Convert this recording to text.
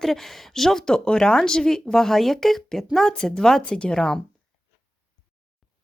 жовто-оранжеві, вага яких 15-20 грам.